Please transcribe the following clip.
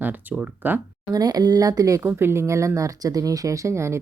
നിറച്ച് കൊടുക്കുക. അങ്ങനെ എല്ലാത്തിലേക്കും ഫില്ലിംഗ് എല്ലാം നിറച്ചതിന് ശേഷം ഞാൻ